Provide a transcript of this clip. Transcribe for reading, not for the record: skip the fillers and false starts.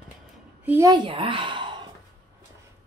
Ja.